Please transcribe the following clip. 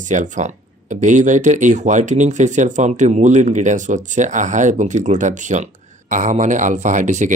Form. বেরি হোয়াইটের এই whitening facial ফর্মটির মূল ইনগ্রিডিয়েন্টস হচ্ছে আহা এবং কি গ্লুটাথিয়ন। আহা মানে আলফা হাইড্রোক্সিক।